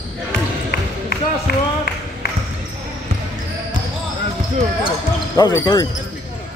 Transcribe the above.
That was a three.